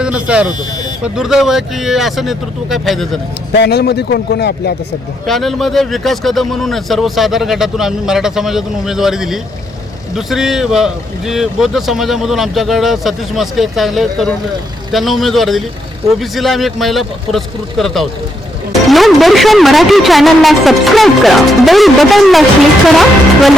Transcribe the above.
तयार होतो. पण दुर्दैव आहे की असं नेतृत्व काय फायद्याचं नाही. पॅनलमध्ये कोण कोण आहे आपल्या आता सध्या? पॅनलमध्ये विकास कदम म्हणून आहे, सर्वसाधारण गटातून आम्ही मराठा समाजातून उमेदवारी दिली. दुसरी जी बौद्ध समाजामधून आमच्याकडं सतीश मस्के चांगले तरुण, त्यांना उमेदवारी दिली. ओबीसीला आम्ही एक महिला पुरस्कृत करत आहोत. लोकदर्शन मराठी चॅनलला सबस्क्राईब करा, बेल बटनला क्लिक करा व.